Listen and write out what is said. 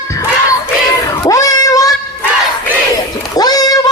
We want. We.